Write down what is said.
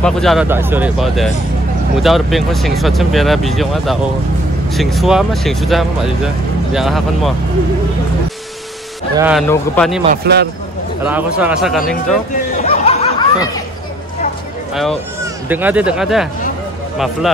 Bako jara da·sio re·baode. Mudao ripengko sengsoachim bera busy ong·a da·o. Sengsoama, sengsojama ma·sija. Re·angahakon mo. Ia, nogipani muffler ra·akosa angasa ganengjok. Ayo, ding·ade, ding·ade. Muffler.